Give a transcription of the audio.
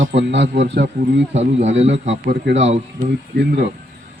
50 वर्षापूर्वी चालू झालेलं खापरखेडा औष्णविक केंद्र.